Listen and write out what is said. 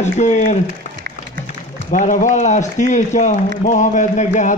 Pezsgőért, bár a vallás tiltja Mohamednek, de hát.